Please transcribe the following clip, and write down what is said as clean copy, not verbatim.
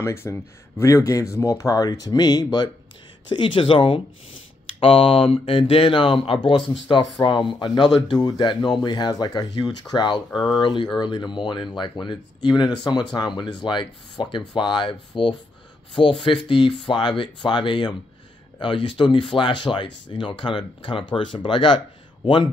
And video games is more priority to me, but to each his own. And then I brought some stuff from another dude that normally has like a huge crowd early, early in the morning, like when it's even in the summertime when it's like fucking 5, 4, 4:50, 5 a.m. You still need flashlights, you know, kind of person. But I got one.